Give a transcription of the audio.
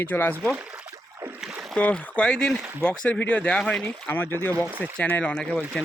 চলে আসবো। তো কয়েকদিন বক্সের ভিডিও দেওয়া হয়নি আমার, যদিও বক্সের চ্যানেল অনেকে বলছেন।